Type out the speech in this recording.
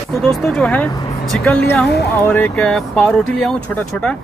तो दोस्तों जो है चिकन लिया हूँ और एक पाव रोटी लिया हूँ छोटा छोटा।